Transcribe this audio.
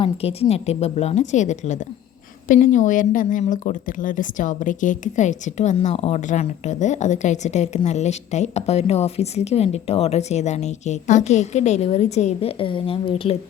1 kg nutty ബബിളാണ് ചെയ്തിട്ടുള്ളത്. പിന്നെ new ഇയറിന്റെ അന്ന് നമ്മൾ കൊടുത്തിട്ടുള്ള ഒരു സ്ട്രോബെറി കേക്ക് കഴിച്ചിട്ട് വന്ന ഓർഡറാണ് കേട്ടോ അത്. അത് കഴിച്ചിട്ട് അവർക്ക് നല്ല ഇഷ്ടമായി. അപ്പോൾ അവരുടെ ഓഫീസിലേക്ക് വേണ്ടിയിട്ട് ഓർഡർ ചെയ്തതാണ് ഈ കേക്ക്. ആ കേക്ക് ഡെലിവറി ചെയ്ത് ഞാൻ വീട്ടിലെത്തി.